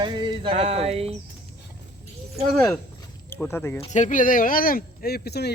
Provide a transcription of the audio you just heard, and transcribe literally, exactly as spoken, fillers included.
এই জায়গা। কোথা থেকে? সেলফি লে যাই এই পিছনে।